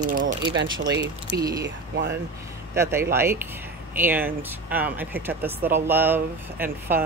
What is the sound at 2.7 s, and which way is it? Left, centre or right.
Speech, centre.